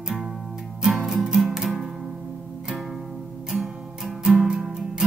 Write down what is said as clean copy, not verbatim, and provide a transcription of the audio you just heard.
(no speech)